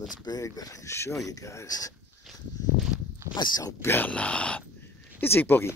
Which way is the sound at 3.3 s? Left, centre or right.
Left.